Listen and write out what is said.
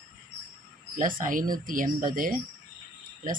Plus 580 plus.